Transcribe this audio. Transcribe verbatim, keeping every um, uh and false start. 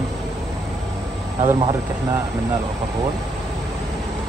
هذا المحرك إحنا عملنا له overhaul.